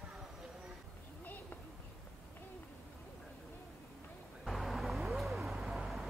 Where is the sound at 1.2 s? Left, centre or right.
Left.